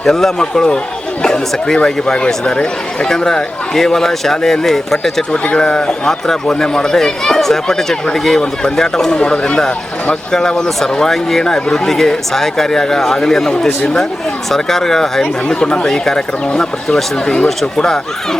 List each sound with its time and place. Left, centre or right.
0.0 s speech: centre
5.3 s speech: centre